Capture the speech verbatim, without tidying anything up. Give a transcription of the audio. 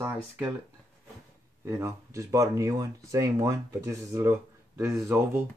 Size skillet. You know, just bought a new one, same one, but this is a little, this is oval.